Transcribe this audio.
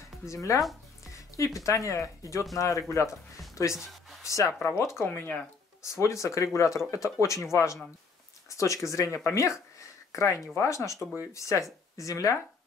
Земля и питание идет на регулятор. То есть вся проводка у меня сводится к регулятору. Это очень важно. С точки зрения помех крайне важно, чтобы вся земля